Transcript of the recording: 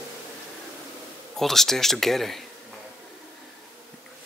All the stairs together.